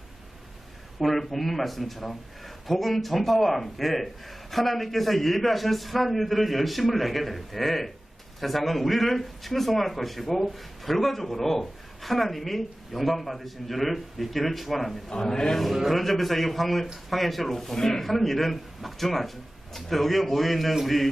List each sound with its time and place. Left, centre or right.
1.0 s speech: centre
15.1 s a man's voice: left
15.9 s speech: centre